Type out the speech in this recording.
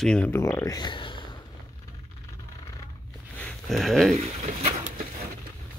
Seen it, Dory. Hey, hey.